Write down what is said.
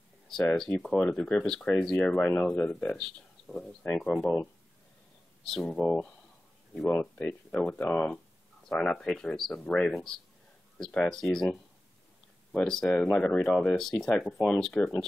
It says he quoted, "The grip is crazy. Everybody knows they're the best." So that's Anquan Boldin, Super Bowl. He won with the Patriots, sorry, not Patriots, the Ravens this past season. But it says, I'm not gonna read all this. Heattech Performance Grip and